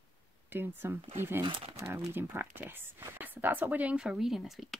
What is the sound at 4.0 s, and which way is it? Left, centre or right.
Speech, centre.